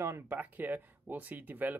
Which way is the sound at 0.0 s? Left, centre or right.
Right.